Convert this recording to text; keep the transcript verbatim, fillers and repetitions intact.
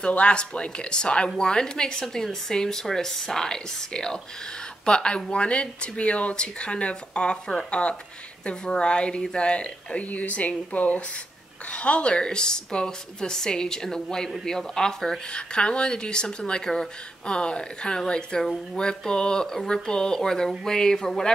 The last blanket. So I wanted to make something in the same sort of size scale, but I wanted to be able to kind of offer up the variety that using both colors, both the sage and the white would be able to offer. I kind of wanted to do something like a uh, kind of like the ripple, ripple or the wave or whatever.